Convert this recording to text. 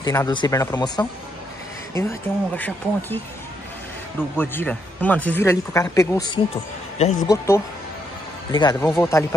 Tem nada do Saber na promoção? Tem um gachapon aqui do Gojira. Mano, vocês viram ali que o cara pegou o cinto. Já esgotou. Ligado? Vamos voltar ali pra